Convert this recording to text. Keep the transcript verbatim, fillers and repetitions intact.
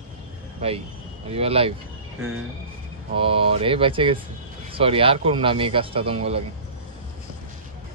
ভাই, are you alive? হ্যাঁ। ওরে, বেঁচে গেছি। সরি, আর করুম না আমি এই কাজটা তোমার লাগে।